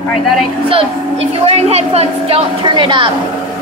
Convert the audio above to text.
All right, that ain't coming off. So if you're wearing headphones, don't turn it up.